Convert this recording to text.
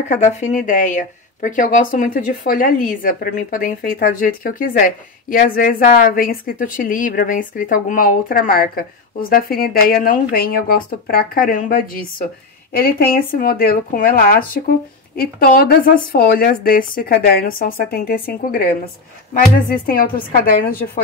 Da Finideia, porque eu gosto muito de folha lisa, pra mim poder enfeitar do jeito que eu quiser. E às vezes vem escrito Tilibra, vem escrito alguma outra marca. Os da Finideia não vêm, eu gosto pra caramba disso. Ele tem esse modelo com elástico e todas as folhas desse caderno são 75 gramas. Mas existem outros cadernos de folha.